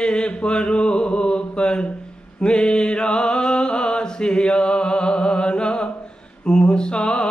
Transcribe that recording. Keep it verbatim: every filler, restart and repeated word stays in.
परों पर मेरा आशियाना मुसा।